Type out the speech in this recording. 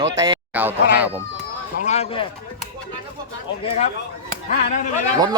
เต้9-5ผม 200โอเค โอเคครับ5นะนะ ล้น